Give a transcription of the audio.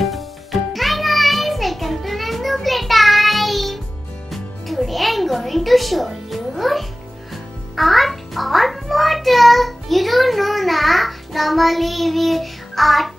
Hi guys, welcome to Nandu Playtime. Today I am going to show you art on water. You don't know na, normally we art.